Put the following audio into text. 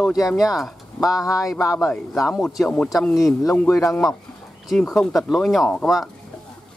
Cho em nhá. 3237, giá 1.100.000, lông đuôi đang mọc, chim không tật lỗi nhỏ các bạn.